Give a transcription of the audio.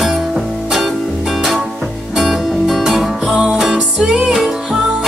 Home, sweet home.